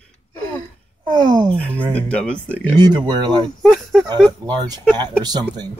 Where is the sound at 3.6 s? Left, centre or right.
Centre.